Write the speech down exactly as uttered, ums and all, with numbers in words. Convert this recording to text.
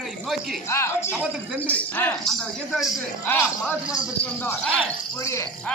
நோக்கி தவத்துக்கு சென்று அந்த ஈசா எடுத்து பாசுபதம் பெற்று வந்தார்.